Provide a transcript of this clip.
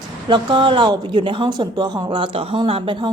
แล้วก็เราอยู่ในห้องส่วนตัวของเราแต่ห้องน้ำเป็นห้อง